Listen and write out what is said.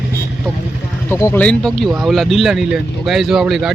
તો કોક લઈને તો ગયું, આ ઓલા દિલ્લાની લઈને. તો ગાઈસ, જો આપણી ગાડી.